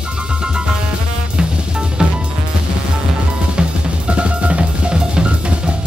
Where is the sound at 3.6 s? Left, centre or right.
Right.